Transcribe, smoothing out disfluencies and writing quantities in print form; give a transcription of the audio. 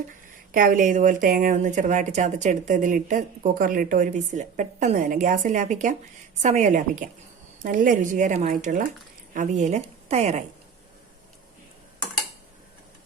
രാവിലെ ഇതുപോലെ തേങ്ങ ഒന്ന് ചെറുതായിട്ട് ചതച്ചെടുത്ത് ഇതിലിട്ട് കുക്കറിലിട്ട് ഒരു വിസിൽ, പെട്ടെന്ന് തന്നെ ഗ്യാസ് ലാഭിക്കാം, സമയം ലാഭിക്കാം. നല്ല രുചികരമായിട്ടുള്ള അവിയൽ തയ്യാറായി.